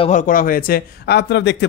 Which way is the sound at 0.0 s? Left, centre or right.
Left.